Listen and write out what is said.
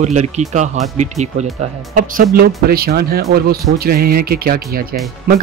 और लड़की का हाथ भी ठीक हो जाता है। अब सब लोग परेशान हैं और वो सोच रहे हैं कि क्या किया जाए। मगर।